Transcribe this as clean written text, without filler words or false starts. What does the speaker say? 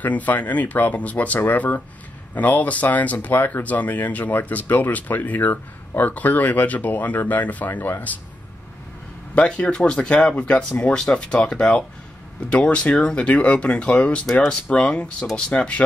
Couldn't find any problems whatsoever. And all the signs and placards on the engine, like this builder's plate here, are clearly legible under a magnifying glass. Back here towards the cab, we've got some more stuff to talk about. The doors here, they do open and close. They are sprung, so they'll snap shut.